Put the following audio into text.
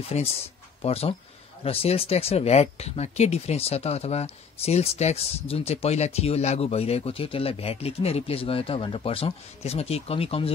Difference पढ्छौँ र sales tax र भ्याटमा के डिफरेन्स छ त, अथवा सेल्स ट्याक्स जुन चाहिँ पहिला थियो, लागू भइरहेको थियो, त्यसलाई भ्याटले किन रिप्लेस गर्यो त भनेर पढ्छौँ। त्यसमा केही कमी कमजोरी।